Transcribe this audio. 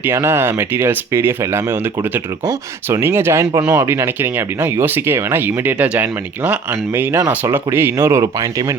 Materials, PDF எல்லாமே வந்து கொடுத்துட்ருக்கோம். ஸோ நீங்கள் ஜாயின் பண்ணணும் அப்படின்னு நினைக்கிறீங்க அப்படின்னா யோசிக்கவே வேணாம், இமீடியட்டாக ஜாயின் பண்ணிக்கலாம். அண்ட் மெயினாக நான் சொல்லக்கூடிய இன்னொரு ஒரு பாயிண்ட்டையுமே.